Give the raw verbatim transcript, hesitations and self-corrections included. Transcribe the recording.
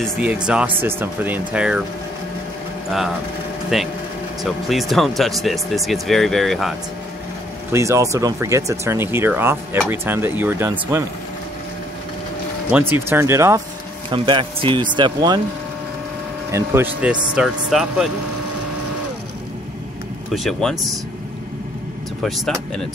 Is the exhaust system for the entire uh, thing. So please don't touch this. This gets very, very hot. Please also don't forget to turn the heater off every time that you are done swimming. Once you've turned it off, come back to step one and push this start stop button. Push it once to push stop, and it